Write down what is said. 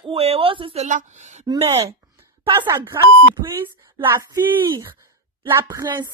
Ou c'est cela. Mais, par sa grande surprise, la fille, la princesse.